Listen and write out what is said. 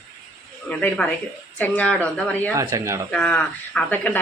എന്തായാലും പറയാ, ചെങ്ങാടോ എന്താ പറയാ? ചെങ്ങാടം. അതൊക്കെ.